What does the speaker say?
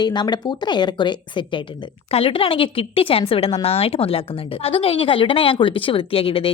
നമ്മുടെ പൂത്തറ ഏറെക്കുറെ സെറ്റ് ആയിട്ടുണ്ട്. കല്ലുട്ടനാണെങ്കിൽ കിട്ടിയ ചാൻസ് ഇവിടെ നന്നായിട്ട് മുതലാക്കുന്നുണ്ട്. അതും കഴിഞ്ഞ് കല്ലുട്ടനെ ഞാൻ കുളിപ്പിച്ച് വൃത്തിയാക്കിയിട്ട്.